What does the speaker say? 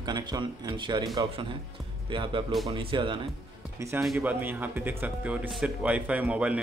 Connection and sharing का option है। तो यहाँ पे आप लोगों को नीचे आ जाना है। नीचे आने के बाद में यहाँ पे देख सकते हो reset wifi mobile.